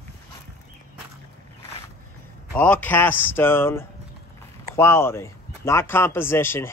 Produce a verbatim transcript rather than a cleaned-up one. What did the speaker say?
All cast stone, quality, not composition.